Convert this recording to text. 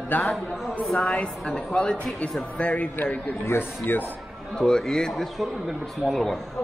That size and the quality is a very, very good price. Yes. तो ये this for little bit smaller one.